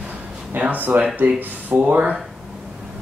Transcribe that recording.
Yeah, so I take 4.